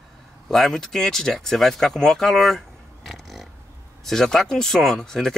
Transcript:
Lá é muito quente, Jack. Você vai ficar com o maior calor. Você já tá com sono. Você ainda quer